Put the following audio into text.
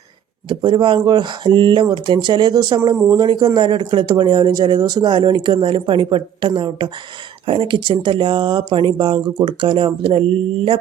ഇതിപ്പോൾ ഒരു ബാങ്ക് എല്ലാം വൃത്തിയാണ്. ചില ദിവസം നമ്മൾ 3 മണിക്ക് വന്നാലും അടുക്കളത്ത് പണിയാവില്ല, ചില ദിവസം 4 മണിക്ക് വന്നാലും പണി പെട്ടെന്നാവും കേട്ടോ. അങ്ങനെ കിച്ചണത്തെ എല്ലാ പണി ബാങ്ക് കൊടുക്കാനാകുമ്പോൾ എല്ലാ.